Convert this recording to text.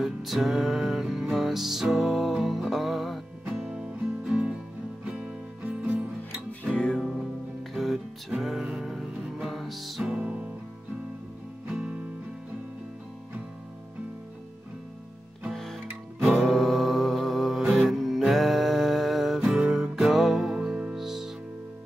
Turn my soul on. If you could turn my soul. But it never goes.